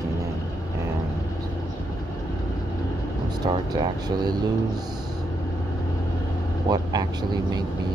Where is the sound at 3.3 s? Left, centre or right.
Centre.